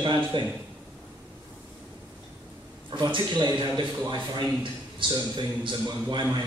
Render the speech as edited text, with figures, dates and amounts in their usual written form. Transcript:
Bad thing. I've articulated how difficult I find certain things and why my